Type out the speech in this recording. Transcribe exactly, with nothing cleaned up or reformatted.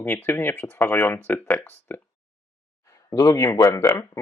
Kognitywnie przetwarzający teksty. Drugim błędem.